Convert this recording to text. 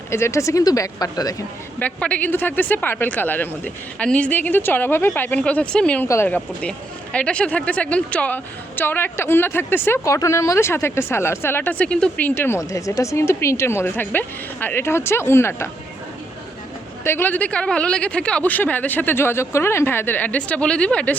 এই যে এটা হচ্ছে কিন্তু ব্যাক পার্টটা দেখেন, ব্যাক পার্টে কিন্তু থাকতেছে পার্পেল কালারের মধ্যে, আর নিচ দিয়ে কিন্তু চড়াভাবে পাইপেন করা থাকছে মেরুন কালারের কাপড় দিয়ে। আর এটার সাথে থাকতেছে একদম চওড়া একটা উন্না থাকতেছে কটনের মধ্যে, সাথে একটা সালোয়ার। সালোয়ারটা হচ্ছে কিন্তু প্রিন্টের মধ্যে, যেটা হচ্ছে কিন্তু প্রিন্টের মধ্যে থাকবে। আর এটা হচ্ছে উন্নাটা। তো এগুলো যদি কারো ভালো লেগে থাকে অবশ্যই ভাইয়াদের সাথে যোগাযোগ করবেন। আমি ভাইয়াদের অ্যাড্রেসটা বলে দিব। অ্যাড্রেস।